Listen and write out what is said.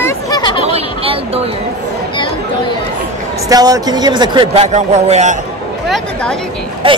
El Doyers. El Doyers. Stella, can you give us a quick background where we're at? We're at the Dodger game. Hey,